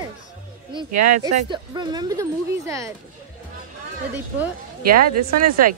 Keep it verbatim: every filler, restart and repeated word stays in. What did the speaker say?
Yeah, it's, it's like the, remember the movies that, that they put? Yeah, this one is like.